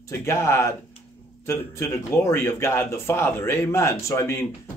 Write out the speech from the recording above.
to God, to the glory of God the Father. Amen. So, I mean,